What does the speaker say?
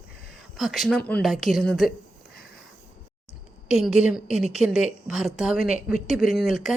ഭക്ഷണം ഉണ്ടാക്കിയിരുന്നത്. എങ്കിലും എനിക്കെന്റെ ഭർത്താവിനെ വിട്ടുപിരിഞ്ഞ് നിൽക്കാൻ.